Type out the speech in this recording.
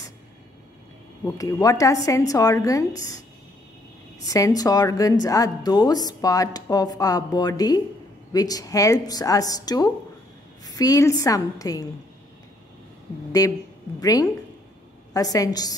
Okay, what are sense organs? Sense organs are those part of our body which helps us to feel something. They bring a